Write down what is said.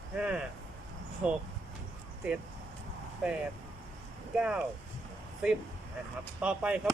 5 6 7 8 9 10นะครับ ต่อไปครับ